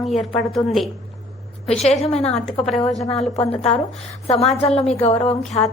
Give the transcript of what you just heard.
ఏర్పడుతుంది. విశేషమైన ఆర్థిక ప్రయోజనాలు పొందుతారు. సమాజంలో మీ గౌరవం, ఖ్యాతి.